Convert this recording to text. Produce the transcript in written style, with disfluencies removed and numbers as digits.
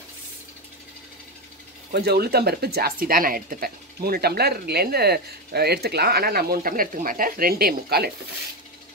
கொஞ்சம் உளுத்தம்பருப்பு ஜாஸ்தி தான் நான் எடுத்துப்பேன். 3 டம்ளர்லேருந்து எடுத்துக்கலாம். ஆனால் நான் 3 டம்ளர் எடுத்துக்க மாட்டேன், 2.75 எடுத்துப்பேன்.